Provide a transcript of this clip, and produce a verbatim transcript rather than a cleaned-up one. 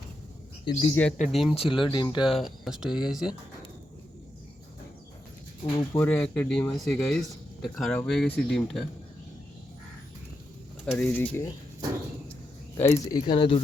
এদিকে একটা ডিম ছিল, ডিমটা নষ্ট হয়ে গেছে। উপরে একটা ডিম আছে গাইস, এটা খারাপ হয়ে গেছে ডিমটা। আর এইদিকে গাইস এখানে দুটো।